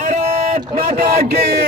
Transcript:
Bharat Mata key.